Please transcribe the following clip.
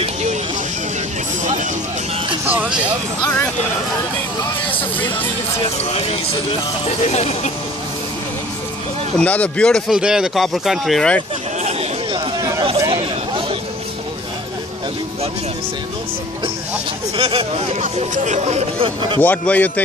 Another beautiful day in the Copper Country, right? What were you thinking?